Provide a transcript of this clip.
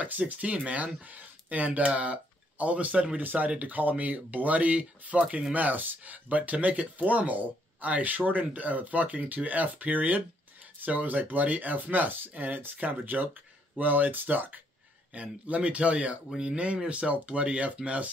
Like 16, man. And all of a sudden we decided to call me Bloody Fucking Mess. But to make it formal, I shortened fucking to F period. So it was like Bloody F Mess. And it's kind of a joke. Well, it stuck. And let me tell you, when you name yourself Bloody F Mess,